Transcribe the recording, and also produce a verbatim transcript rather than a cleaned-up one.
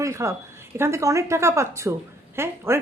শরীর খারাপ, এখান থেকে অনেক টাকা পাচ্ছ, হ্যাঁ, অনেক।